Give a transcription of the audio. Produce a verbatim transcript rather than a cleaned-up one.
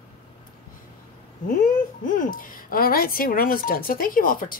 Mm-hmm. All right, see, we're almost done. So thank you all for tuning.